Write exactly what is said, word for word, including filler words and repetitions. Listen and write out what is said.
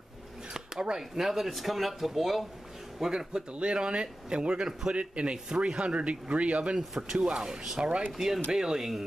All right, now that it's coming up to boil, we're gonna put the lid on it and we're gonna put it in a three hundred degree oven for two hours. All right, the unveiling.